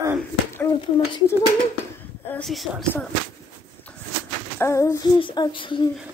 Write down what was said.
I'm gonna put my scooters on them. And see, so I'll start. This is actually.